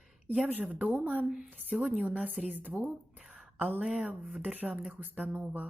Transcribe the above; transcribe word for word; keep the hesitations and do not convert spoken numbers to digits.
Я вже вдома. Сьогодні у нас Різдво, але в державних установах.